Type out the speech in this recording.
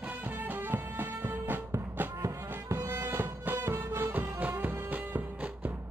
(no speech)